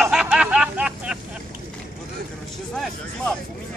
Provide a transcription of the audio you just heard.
Ты знаешь, Слав, у меня.